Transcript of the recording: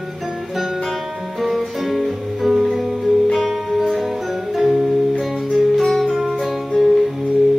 (no speech)